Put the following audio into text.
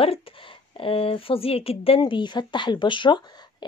فظيع جدا، بيفتح البشرة.